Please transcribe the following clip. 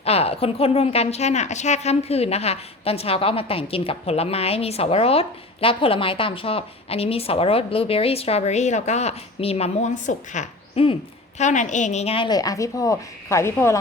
คนๆรวมกันแช่นะแช่ข้ามคืนนะคะ ตอนเช้าก็เอามาแต่งกินกับผลไม้มีเสาวรสและผลไม้ตามชอบ อันนี้มีเสาวรสบลูเบอรี่สตรอเบอรี่แล้วก็มีมะม่วงสุกค่ะ เท่านั้นเองง่ายๆเลยอ่ะพี่โพขอให้พี่โพลอง